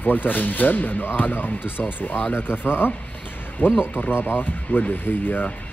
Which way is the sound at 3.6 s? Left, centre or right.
Left.